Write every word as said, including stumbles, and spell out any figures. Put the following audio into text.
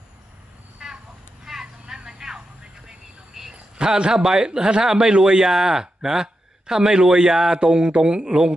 ถ้าถ้าตรงนั้นมันเน่ามันก็จะไม่มีตรงนี้ ถ้าถ้าใบถ้าถ้าไม่โรยยานะ ถ้าไม่โรยยาตรงตรงลง